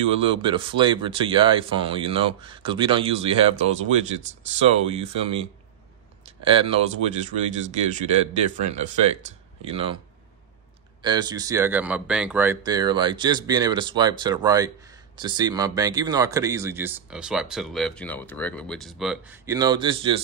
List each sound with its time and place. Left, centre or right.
0.1 s speech: centre
11.0 s speech: centre